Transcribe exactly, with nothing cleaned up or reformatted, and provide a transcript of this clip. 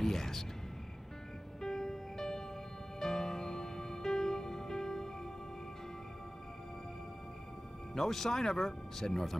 He asked. No sign of her, said Northumberland.